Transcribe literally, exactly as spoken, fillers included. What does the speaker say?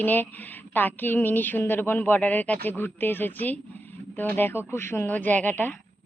টাকি মিনি সুন্দরবন বর্ডারের কাছে ঘুরতে এসেছি। তো দেখো খুব সুন্দর জায়গাটা।